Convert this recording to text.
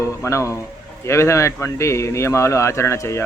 మనం ఏ విధమైనటువంటి నియమాలు ఆచరణ చేయాలి?